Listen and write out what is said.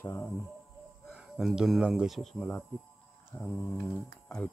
Sa ano, nandun lang guys, so malapit ang.